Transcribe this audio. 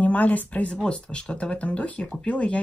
Снимали с производства, что-то в этом духе. Купила я